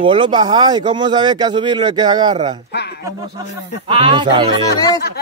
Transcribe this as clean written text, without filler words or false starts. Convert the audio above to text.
Vos lo bajás y ¿cómo sabés que a subirlo es que agarra? ¿Cómo sabés? ¿Cómo sabés?